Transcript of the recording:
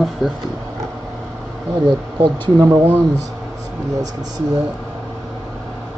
50. Oh, I pulled two number ones. So you guys can see that.